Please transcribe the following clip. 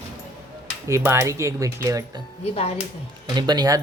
ही बारीक एक भेटली वाटतं. ही बारीक आहे. आणि पण ह्या.